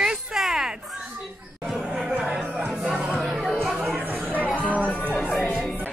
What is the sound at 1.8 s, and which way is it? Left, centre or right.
Chatter, centre.